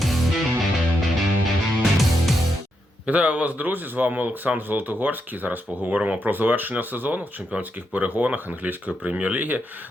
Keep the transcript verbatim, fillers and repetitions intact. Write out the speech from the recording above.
Вітаю вас, друзі! З вами Олександр Золотогорський. Зараз поговоримо про завершення сезону в чемпіонських перегонах англійської прем'єр-ліги.